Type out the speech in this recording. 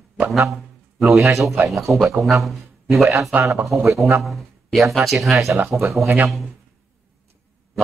Bằng 5, lùi hai dấu phẩy là 0,05. Như vậy alpha là bằng 0,05 thì alpha trên 2 sẽ là 0,025.